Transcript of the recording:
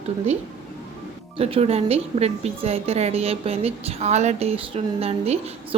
So చూడండి, bread pizza అయితే ready అయిపోయింది. చాలా టేస్ట్ ఉందండి. సో.